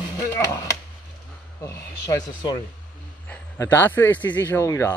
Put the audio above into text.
Oh, scheiße, sorry. Na, dafür ist die Sicherung da.